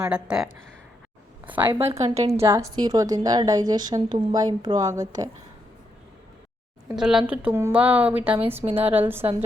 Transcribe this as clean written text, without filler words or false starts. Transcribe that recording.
ಮಾಡುತ್ತೆ. Fibre content ಜಾಸ್ತಿ ಇರೋದ್ರಿಂದ ಡೈಜೆಷನ್ ತುಂಬ ಇಂಪ್ರೂವ್ ಆಗುತ್ತೆ. ಇದರಲ್ಲಂತೂ ತುಂಬ ವಿಟಮಿನ್ಸ್, ಮಿನರಲ್ಸ್ ಅಂದರೆ.